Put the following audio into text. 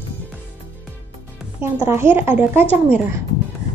Yang terakhir ada kacang merah.